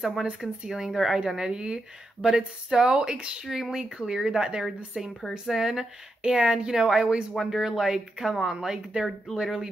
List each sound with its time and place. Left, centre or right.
0.2 s speech: centre
7.4 s speech: centre